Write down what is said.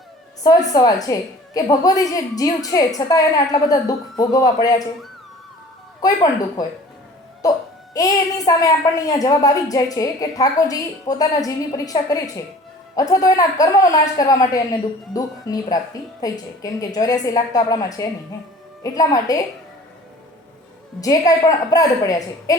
સહજ સવાલ છે કે ભગવદી જે જીવ છે છતાં એને આટલા બધા દુઃખ ભોગવવા પડ્યા છે, કોઈ પણ દુઃખ હોય તો એની સામે આપણને અહીંયા જવાબ આવી જ જાય છે કે ઠાકોરજી પોતાના જીવની પરીક્ષા કરે છે અથવા તો એના કર્મનો નાશ કરવા માટે એમને દુઃખની પ્રાપ્તિ થઈ છે. કેમ કે 84 લાખ તો આપણામાં છે નહીં ને, એટલા માટે જે કાંઈ પણ અપરાધ પડ્યા છે.